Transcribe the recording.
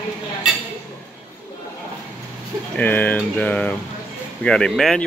And we got Emmanuel.